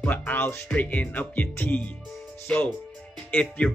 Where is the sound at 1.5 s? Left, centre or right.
Left.